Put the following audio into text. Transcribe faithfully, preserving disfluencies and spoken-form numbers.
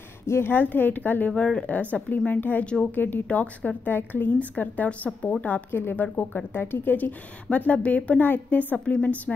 ये health add का liver supplement है जो कि डिटॉक्स करता है, क्लींस करता है और सपोर्ट आपके लिवर को करता है, ठीक है जी। मतलब बेपनाह इतने सप्लीमेंट्स।